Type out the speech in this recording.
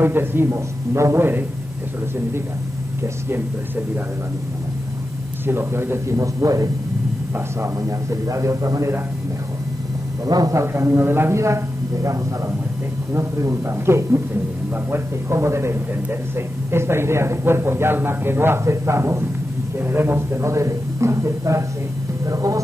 Hoy decimos no muere, ¿eso qué significa? Que siempre se dirá de la misma manera. Si lo que hoy decimos muere, pasado mañana se dirá de otra manera, mejor. Volvamos al camino de la vida y llegamos a la muerte. Y nos preguntamos, ¿qué sucede en la muerte y cómo debe entenderse esta idea de cuerpo y alma que no aceptamos y que vemos que no debe aceptarse? Pero ¿cómo